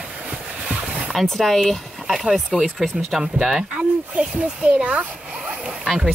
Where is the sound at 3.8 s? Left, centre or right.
Right.